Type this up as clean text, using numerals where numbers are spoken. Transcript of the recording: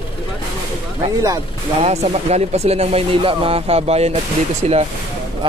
Maynila. Galing pa sila ng Maynila, mga kabayan, at dito sila.